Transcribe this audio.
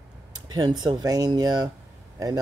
Pennsylvania, and